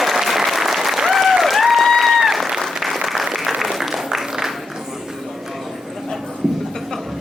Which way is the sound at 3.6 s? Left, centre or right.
Centre.